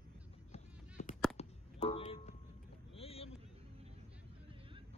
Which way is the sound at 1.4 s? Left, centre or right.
Centre.